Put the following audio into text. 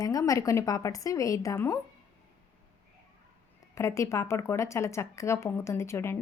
విధంగా మరికొన్ని పాపడ్స్ వేయిద్దాము. ప్రతి పాపడ్ కూడా చాలా చక్కగా పొంగుతుంది చూడండి.